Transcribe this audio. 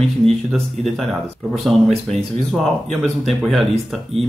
Nítidas e detalhadas, proporcionando uma experiência visual e ao mesmo tempo realista e